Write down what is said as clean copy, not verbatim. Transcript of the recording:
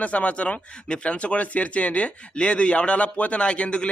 సమాచారం మీ ఫ్రెండ్స్ కూడా షేర్ చేయండి. లేదు ఎవడెలా పోతే నాకెందుకు.